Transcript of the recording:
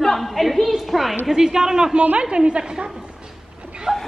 No, and he's trying because he's got enough momentum. He's like, I got this. I got this.